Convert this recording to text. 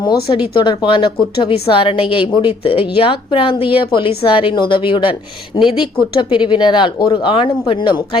மோசடி தொடர்பான குற்ற விசாரணையை முடித்து யாக் பிராந்திய போலீசாரின் உதவியுடன் நிதி குற்றப்பிரிவினரால் ஒரு ஆணும் பெண்ணும்